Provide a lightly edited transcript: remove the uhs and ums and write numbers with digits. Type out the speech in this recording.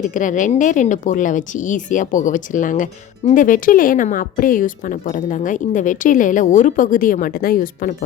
இருக்கிற ரெண்டே ரெண்டு பொருளை வச்சு ஈஸியாக போக வச்சிடலாங்க. இந்த வெற்றிலையை நம்ம அப்படியே யூஸ் பண்ண போகிறது இல்லைங்க. இந்த வெற்றிலையில் ஒரு பகுதியை மட்டும்தான் யூஸ் பண்ண போகிறோம்.